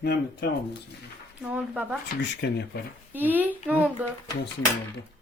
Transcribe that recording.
Ne mi? Tamam o zaman. Ne oldu baba? Küçük üçgen yaparım. İyi, ne oldu? Nasıl oldu?